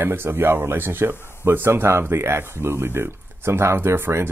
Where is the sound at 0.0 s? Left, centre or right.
Right.